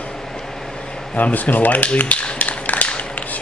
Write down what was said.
And I'm just going to lightly